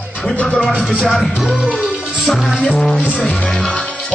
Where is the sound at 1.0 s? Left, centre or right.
Centre.